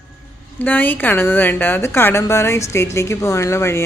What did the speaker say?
ഇതാ ഈ കാണുന്നത് കണ്ട, അത് കാടമ്പാറ എസ്റ്റേറ്റിലേക്ക് പോകാനുള്ള വഴിയാണ്.